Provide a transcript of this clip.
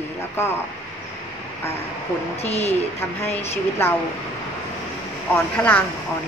แล้วก็ ผลที่ทำให้ชีวิตเรา อ่อนพลังอ่อน